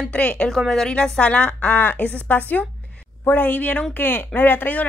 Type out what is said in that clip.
Entre el comedor y la sala a ese espacio. Por ahí vieron que me había traído.